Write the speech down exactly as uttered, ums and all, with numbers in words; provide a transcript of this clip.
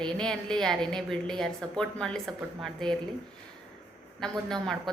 ಏನೇ ಅನ್ನಲಿ, ಯಾರೇನೇ ಬಿಡಲಿ, ಯಾರು ಸಪೋರ್ಟ್ ಮಾಡಲಿ, ಸಪೋರ್ಟ್ ಮಾಡದೇ ಇರಲಿ, ನಮ್ಮದು ನಾವು ಮಾಡ್ಕೊ.